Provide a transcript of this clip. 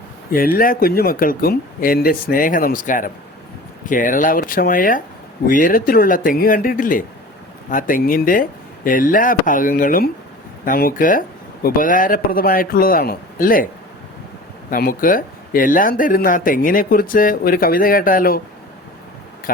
എല്ലാ കുഞ്ഞുമക്കൾക്കും എന്റെ സ്നേഹ നമസ്കാരം. കേരള വൃക്ഷമായ ഉയരത്തിലുള്ള തെങ്ങ് കണ്ടിട്ടില്ലേ? ആ തെങ്ങിന്റെ എല്ലാ ഭാഗങ്ങളും നമുക്ക് ഉപകാരപ്രദമായിട്ടുള്ളതാണ്, അല്ലേ? നമുക്ക് എല്ലാം തരുന്ന ആ തെങ്ങിനെക്കുറിച്ച് ഒരു കവിത കേട്ടാലോ?